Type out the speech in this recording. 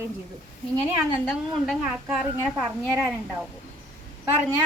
ചെയ്തു. ഇങ്ങനെയാണ് എന്തെങ്കിലും ഉണ്ടെങ്കിൽ ആൾക്കാർ ഇങ്ങനെ പറഞ്ഞു തരാനുണ്ടാവും. പറഞ്ഞ.